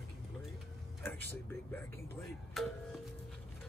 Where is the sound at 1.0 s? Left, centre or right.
Centre.